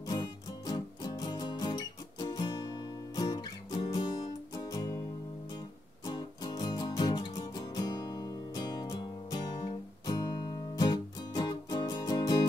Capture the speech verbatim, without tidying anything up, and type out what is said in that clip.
(no speech)